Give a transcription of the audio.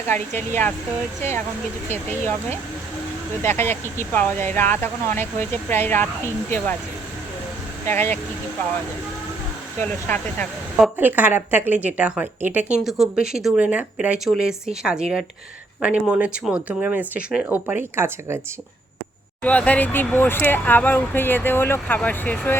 গাড়ি চালিয়ে আসতে হয়েছে, এখন কিছু খেতেই হবে। তো দেখা যাক কী কী পাওয়া যায়। রাত এখন অনেক হয়েছে, প্রায় রাত 3টে বাজে। দেখা যাক কী কী পাওয়া যায়। চলো সাথে থাকো। কপাল খারাপ থাকলে যেটা হয়, এটা কিন্তু খুব বেশি দূরে না, প্রায় চলে এসেছি সাজিরহাট, মানে মনে হচ্ছে মধ্যমগ্রাম স্টেশনের ওপারেই কাছাকাছি। যথারীতি বসে আবার উঠে যেতে হলো, খাবার শেষ হয়ে।